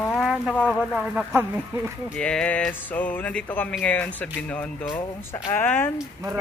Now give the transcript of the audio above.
Nawawala na kami. Yes, so nandito kami ngayon sa Binondo kung saan.